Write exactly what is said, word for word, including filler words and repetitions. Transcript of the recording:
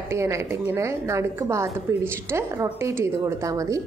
ചെയ്യാനായിട്ട് ഇങ്ങനെ നടുക്ക് ഭാഗത്ത് പിടിച്ചിട്ട് റൊട്ടേറ്റ് ചെയ്ത് കൊടുത്താൽ മതി.